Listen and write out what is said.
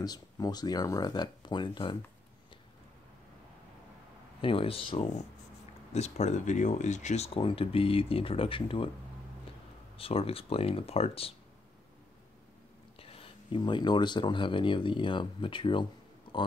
Most of the armor at that point in time. Anyways, so this part of the video is just going to be the introduction to it, sort of explaining the parts. You might notice I don't have any of the material on.